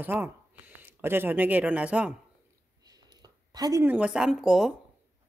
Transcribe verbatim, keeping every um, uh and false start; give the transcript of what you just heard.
어제 저녁에 일어나서 팥 있는 거 삶고.